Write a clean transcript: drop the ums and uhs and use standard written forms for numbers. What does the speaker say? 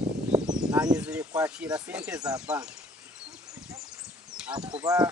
Nanyizire kwakiira sente za banka ahakuba.